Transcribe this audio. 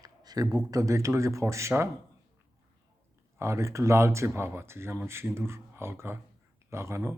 সেই বুকটা দেখলো যে ফর্সা আর একটু লালচে ভাব আছে, যেমন সিঁদুর হালকা লাগানো।